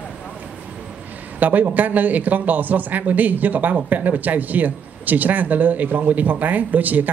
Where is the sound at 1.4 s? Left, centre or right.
Right.